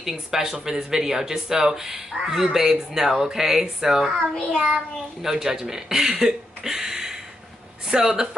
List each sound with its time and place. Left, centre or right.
0.0 s a child's voice: centre